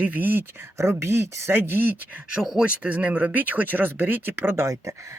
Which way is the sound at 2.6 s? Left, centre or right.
Right.